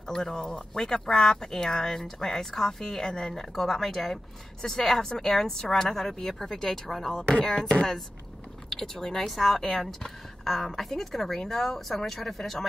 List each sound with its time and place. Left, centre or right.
0.0 s speech: left; by 4.2 s centre
4.6 s speech: centre
8.6 s speech: centre